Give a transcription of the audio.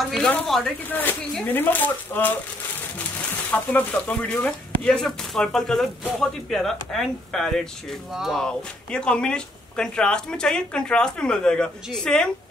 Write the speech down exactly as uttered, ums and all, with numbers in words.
और minimum order कितना रखेंगे? मिनिमम और आपको मैं बताता हूँ वीडियो में। ये ऐसे पर्पल कलर बहुत ही प्यारा and parrot shade, wow. ये कॉम्बिनेशन कंट्रास्ट में चाहिए, कंट्रास्ट में मिल जाएगा। सेम।